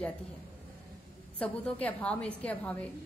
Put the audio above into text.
जाती है। सबूतों के अभाव में, इसके अभाव में।